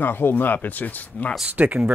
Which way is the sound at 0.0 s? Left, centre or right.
Left.